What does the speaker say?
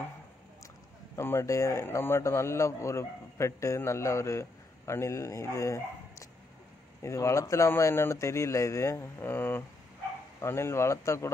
நம்மகிட்ட நல்ல ஒரு பெட்டு, நல்ல ஒரு அணில். இது வளர்த்தலாமா என்னன்னு தெரியல. இது அணில் வளர்த்தக்கூடாது.